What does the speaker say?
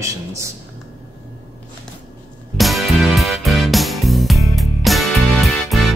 Nations.